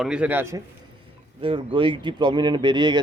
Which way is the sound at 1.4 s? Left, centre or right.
Right.